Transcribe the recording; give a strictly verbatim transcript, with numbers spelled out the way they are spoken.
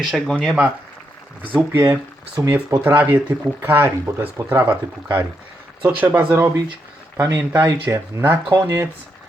Nie ma w zupie, w sumie w potrawie typu curry, bo to jest potrawa typu curry. Co trzeba zrobić? Pamiętajcie, na koniec.